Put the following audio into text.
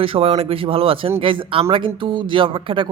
সবাই অনেক বেশি ভালো আছেন। গাইজ, আমরা কিন্তু যে অপেক্ষাটা